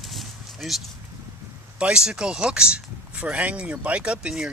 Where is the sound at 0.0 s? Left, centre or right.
Centre.